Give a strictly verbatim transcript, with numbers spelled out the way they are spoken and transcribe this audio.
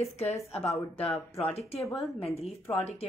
Discuss about the periodic table, Mendeleev periodic table.